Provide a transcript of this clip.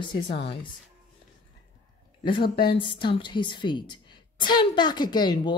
His eyes. Little Ben stamped his feet. "Turn back again,